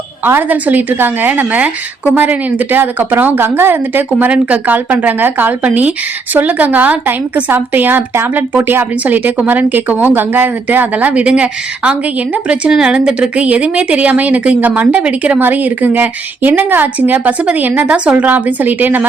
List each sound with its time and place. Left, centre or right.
0.3 s speech: right
4.3 s a woman's voice: right
17.9 s a woman's voice: right
18.3 s speech: right